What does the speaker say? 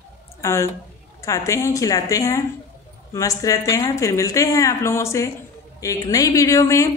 और खाते हैं, खिलाते हैं, मस्त रहते हैं। फिर मिलते हैं आप लोगों से एक नई वीडियो में।